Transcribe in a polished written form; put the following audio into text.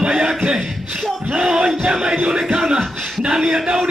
Yake. Roho njema ilionekana ndani ya Daudi.